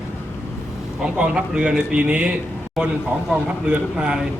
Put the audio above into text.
ของกองทัพเรือในปีนี้คนของกองทัพเรือทุกนาย